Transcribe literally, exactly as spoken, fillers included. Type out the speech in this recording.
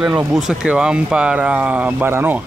Los buses que van para Baranoa.